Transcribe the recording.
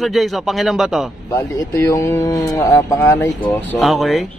Sir Jason, pangilan ba to? Bali, ito yung panganay ko. So, Okay.